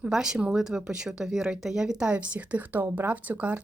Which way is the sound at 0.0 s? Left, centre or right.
Centre.